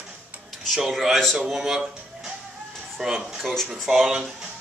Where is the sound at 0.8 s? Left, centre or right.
Centre.